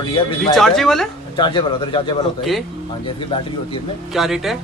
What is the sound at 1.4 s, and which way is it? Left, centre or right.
Speech, centre.